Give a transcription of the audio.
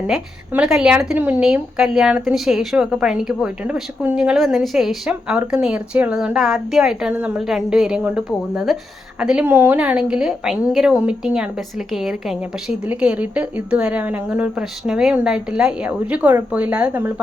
തന്നെ നമ്മൾ കല്യാണത്തിന് മുന്നേയും കല്യാണത്തിന് ശേഷവും ഒക്കെ പഴനിക്ക് പോയിട്ടുണ്ട്. പക്ഷെ കുഞ്ഞുങ്ങൾ വന്നതിന് ശേഷം അവർക്ക് നേർച്ചയുള്ളത് കൊണ്ട് ആദ്യമായിട്ടാണ് നമ്മൾ രണ്ടുപേരെയും കൊണ്ട് പോകുന്നത്. അതിൽ മോനാണെങ്കിൽ ഭയങ്കര വൊമിറ്റിംഗ് ആണ് ബസ്സിൽ കയറി കഴിഞ്ഞാൽ. പക്ഷേ ഇതിൽ കയറിയിട്ട് ഇതുവരെ അവൻ അങ്ങനെ ഒരു പ്രശ്നമേ ഉണ്ടായിട്ടില്ല. ഒരു കുഴപ്പമില്ലാതെ നമ്മൾ.